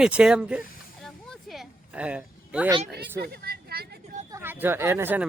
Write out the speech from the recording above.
છે એમ કે? એટલે શું છે? એ શું? જો એને છે ને.